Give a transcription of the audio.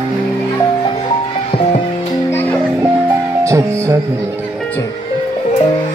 Cek, satu, dua, tiga, cek.